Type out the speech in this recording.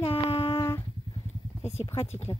Là. Ça c'est pratique là.